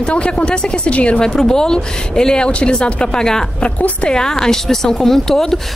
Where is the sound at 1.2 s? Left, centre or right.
Centre.